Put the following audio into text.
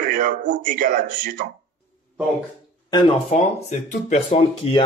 Ou égal à 18 ans. Donc, un enfant, c'est toute personne qui a